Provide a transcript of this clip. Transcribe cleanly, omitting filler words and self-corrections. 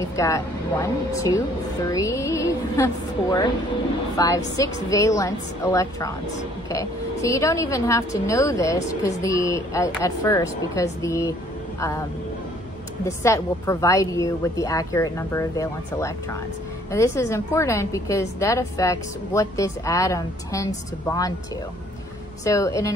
We've got 1, 2, 3, 4, 5, 6 valence electrons, okay? So you don't even have to know this because at first, because the set will provide you with the accurate number of valence electrons. And this is important because that affects what this atom tends to bond to. So in an